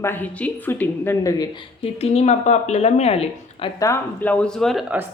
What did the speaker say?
बाहीची fitting दंडघेर, हे तिन्ही मापं आपल्याला मिळाले. आता ब्लाऊजवर.